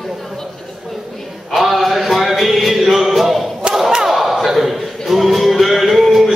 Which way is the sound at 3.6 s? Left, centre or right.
Right.